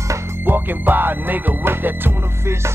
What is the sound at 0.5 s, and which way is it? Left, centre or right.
Music, right.